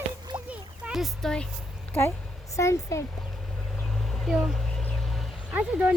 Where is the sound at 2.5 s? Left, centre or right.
Left.